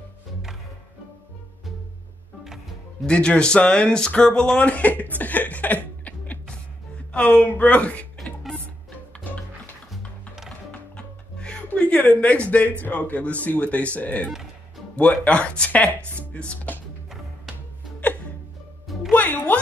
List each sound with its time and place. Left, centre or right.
2.4 s music: centre
3.1 s speech: centre
9.8 s music: centre
10.7 s music: left
12.8 s speech: left
16.2 s chopping: left
19.1 s music: left